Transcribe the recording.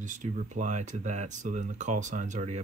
Just do reply to that, so then the call sign's already up.